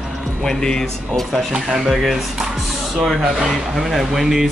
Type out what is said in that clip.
Wendy's old-fashioned hamburgers. So happy. I haven't had Wendy's.